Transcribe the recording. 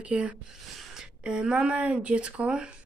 Takie mamy dziecko.